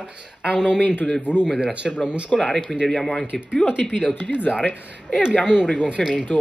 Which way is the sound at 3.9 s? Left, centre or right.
Left.